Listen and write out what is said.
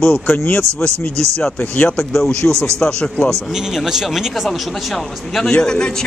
Был конец 80-х. Я тогда учился в старших классах. Ні-ні-ні, начало. Мені казали, що начало 80-х. Я